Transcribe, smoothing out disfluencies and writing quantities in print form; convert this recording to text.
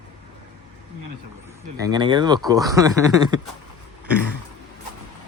എങ്ങനെയെങ്കിലും വെക്കുവോ?